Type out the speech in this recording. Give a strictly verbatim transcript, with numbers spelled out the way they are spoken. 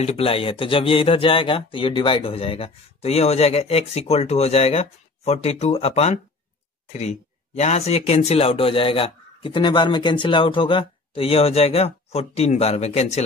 Multiply है, तो जब ये इधर जाएगा तो ये डिवाइड हो जाएगा, तो ये हो जाएगा x equal to हो जाएगा forty two upon three. यहाँ से ये कैंसिल आउट हो जाएगा, कितने बार में कैंसिल आउट होगा, तो ये हो जाएगा फोर्टीन बार में कैंसिल।